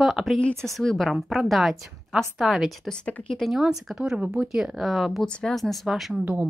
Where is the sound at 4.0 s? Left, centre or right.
Centre.